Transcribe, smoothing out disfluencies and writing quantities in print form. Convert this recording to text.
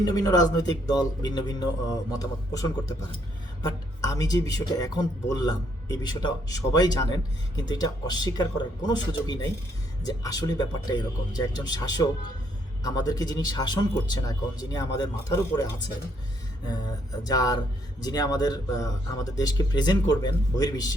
ভিন্ন ভিন্ন রাজনৈতিক দল ভিন্ন ভিন্ন মতামত পোষণ করতে পারেন, বাট আমি যে বিষয়টা এখন বললাম এই বিষয়টা সবাই জানেন, কিন্তু এটা অস্বীকার করার কোনো সুযোগই নাই যে আসলে ব্যাপারটা এরকম যে একজন শাসক, আমাদেরকে যিনি শাসন করছেন এখন, যিনি আমাদের মাথার উপরে আছেন, যিনি আমাদের দেশকে প্রেজেন্ট করবেন বহির্বিশ্বে।